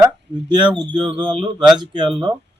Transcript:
విద్యా, ఉద్యోగాలు, రాజకీయాల్లో.